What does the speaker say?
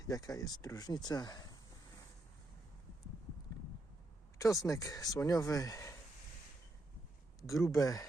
Jaka jest różnica? Czosnek słoniowy, grube.